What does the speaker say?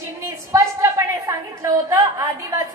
स्पष्टपणे सांगितलं होतं, आदिवासी.